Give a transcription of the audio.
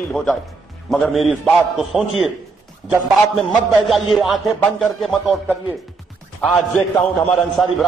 हो जाए। मगर मेरी इस बात को सोचिए, जज्बात में मत बह जाइए, आंखें बंद करके मत वोट करिए। आज देखता हूं कि हमारे अंसारी।